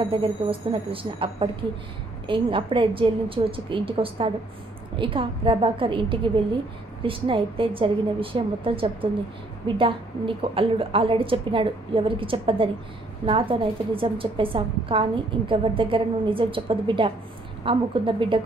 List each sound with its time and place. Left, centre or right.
0.1 s a woman's voice: right